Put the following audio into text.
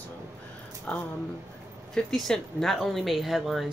50 Cent not only made headlines.